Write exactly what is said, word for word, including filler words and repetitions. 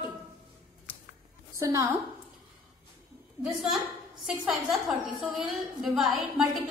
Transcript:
So now this one, six fives are thirty. So we will divide, multiply.